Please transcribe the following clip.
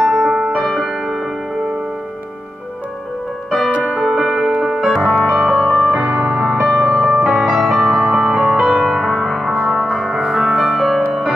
(no speech)